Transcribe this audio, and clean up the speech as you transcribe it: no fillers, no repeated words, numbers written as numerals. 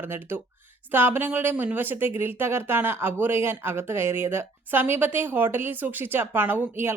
കവർന്നെടുത്തു. സ്ഥാപനങ്ങളുടെ മുൻവശത്തെ ഗ്രിൽ തകർത്താണ് അബു റൈഹാൻ അകത്ത് കയറിയത്. സമീപത്തെ ഹോട്ടലിൽ സൂക്ഷിച്ച പണവും ഇയാൾ